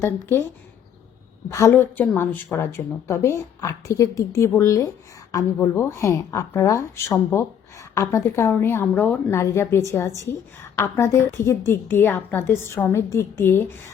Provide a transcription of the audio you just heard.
সন্তানকে ভালো একজন মানুষ করার জন্য। তবে আর্থিকের দিক দিয়ে বললে আমি বলবো হ্যাঁ, আপনারা সম্ভব। আপনাদের কারণে আমরাও নারীরা বেঁচে আছি। আপনাদের আর্থিকের দিক দিয়ে, আপনাদের শ্রমের দিক দিয়ে।